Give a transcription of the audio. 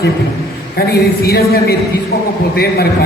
చెప్పినాం. కానీ ఇది సీరియస్గా మీరు తీసుకోకపోతే మరి.